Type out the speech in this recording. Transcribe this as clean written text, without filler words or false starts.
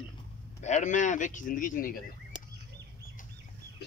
ویڑ میں ویکھی زندگی چ نہیں کدے۔